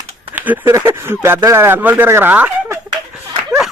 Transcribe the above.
పెద్దడు వెనకాల తిరగరా.